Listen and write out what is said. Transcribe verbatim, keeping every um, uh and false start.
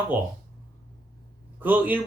하고 그 일.